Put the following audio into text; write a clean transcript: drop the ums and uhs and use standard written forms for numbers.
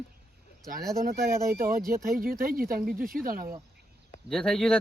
ચાલ્યા તો નતા રહ્યા, એ તો હવે જે થઈ ગયું થઈ ગયું, તને બીજું શું તને હવે? જે થઈ ગયું.